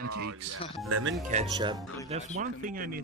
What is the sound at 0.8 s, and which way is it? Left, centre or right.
Speech, right.